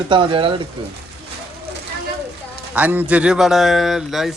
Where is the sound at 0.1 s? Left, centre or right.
Right.